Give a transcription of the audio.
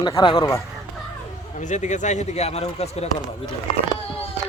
খাড়া করবা, আমি যেদিকে যাই সেদিকে আমার ফোকাস করে করবা ভিডিও।